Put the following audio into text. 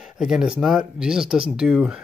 Again, it's not, Jesus doesn't do